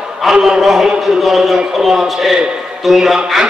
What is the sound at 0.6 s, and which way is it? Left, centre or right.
A man's voice, centre.